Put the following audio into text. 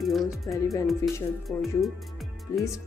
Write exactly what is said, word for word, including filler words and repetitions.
Videos very beneficial for you. Please.